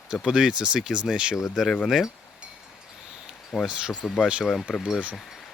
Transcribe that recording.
Це подивіться, скільки знищили деревини. Ось, щоб ви бачили, я вам приближу.